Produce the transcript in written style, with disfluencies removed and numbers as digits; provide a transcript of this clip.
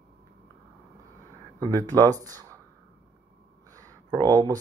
And it lasts for almost